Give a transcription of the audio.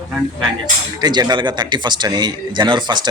Plan చేస్తాం. అంటే జనరల్గా 31 అని, జనవరి 1.